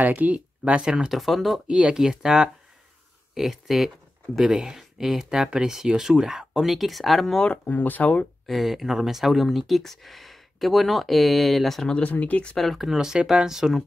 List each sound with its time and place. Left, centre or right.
0.0 s speech: right
0.8 s speech: centre
1.7 s speech: centre
7.6 s speech: left
8.5 s speech: centre
12.0 s speech: left
12.5 s speech: centre
12.9 s speech: centre